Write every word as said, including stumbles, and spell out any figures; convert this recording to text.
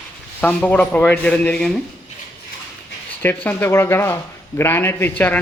Sump కూడా provide చేయడం జరిగింది. స్టెప్స్ అంతా కూడా గ్రానైట్ ఇచ్చారండి.